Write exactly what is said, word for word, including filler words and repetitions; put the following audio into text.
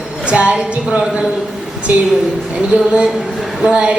Charity പ്രവർത്തനം ചെയ്യുന്നത്. എനിക്ക് തോന്നുന്നു.